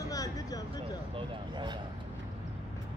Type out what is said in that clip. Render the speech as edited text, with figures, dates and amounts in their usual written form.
Man, good job, good job. Slow down, slow down.